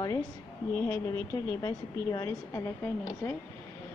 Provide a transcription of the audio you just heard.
ये है लेवेटर लेबाई सुपीरियोरिस एलेकाई नेज़ाई।